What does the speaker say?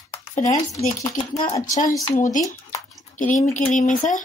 Friends देखिए कितना अच्छा smoothie creamy creamy सा।